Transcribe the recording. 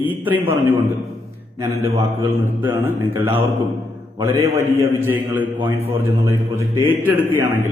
ഇത്രയും പറഞ്ഞുകൊണ്ട് ഞാൻ എന്റെ വാക്കുകൾ നിർത്തുകയാണ്. നിങ്ങൾക്ക് എല്ലാവർക്കും വളരെ വലിയ വിജയങ്ങൾ കോയിൻ ഫോർജ് എന്നുള്ള ഈ പ്രൊജക്ട് ഏറ്റെടുക്കുകയാണെങ്കിൽ.